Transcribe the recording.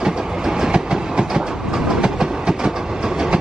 (no speech)